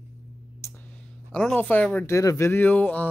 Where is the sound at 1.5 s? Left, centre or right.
Left.